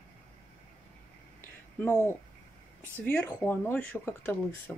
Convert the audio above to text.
Но сверху оно еще как-то лысо.